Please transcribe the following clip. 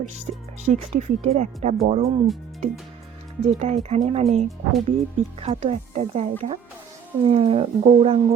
60 ফিটের একটা বড় মূর্তি, যেটা এখানে মানে খুবই বিখ্যাত একটা জায়গা। গৌরাঙ্গ।